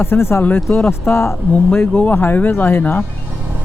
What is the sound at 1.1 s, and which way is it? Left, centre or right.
Speech, left.